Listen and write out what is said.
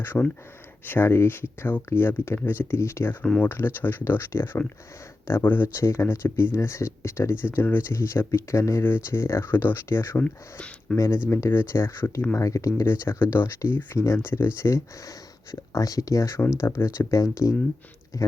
আসন, শারীরিক শিক্ষা ও ক্রীড়া বিজ্ঞানে রয়েছে 30টি আসন, মোট হলো 610টি আসন। তারপরে হচ্ছে এখানে হচ্ছে বিজনেস স্টাডিজের জন্য রয়েছে হিসাব বিজ্ঞানে রয়েছে 110টি আসন, ম্যানেজমেন্টে রয়েছে 100টি, মার্কেটিংয়ে রয়েছে 110টি, ফিনান্সে রয়েছে 80টি আসন। তারপরে হচ্ছে ব্যাংকিং, এখানে।